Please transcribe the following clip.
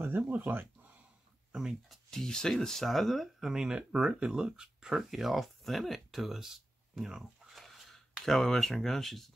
But them look like, I mean, do you see the size of it? I mean, it really looks pretty authentic to us, you know, Cowboy Western gun. She's